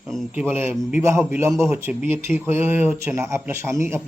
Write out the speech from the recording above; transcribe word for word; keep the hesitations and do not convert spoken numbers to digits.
কী বলে বিবাহ বিলম্ব হচ্ছে, বিয়ে ঠিক হয়ে হয়ে হচ্ছে না, আপনার স্বামী।